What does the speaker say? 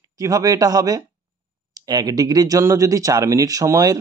কিভাবে এটা হবে? 1 ডিগ্রির জন্য যদি 4 মিনিট সময়ের